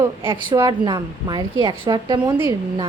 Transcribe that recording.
108 নাম। মায়ের কি 108টা মন্দির? না।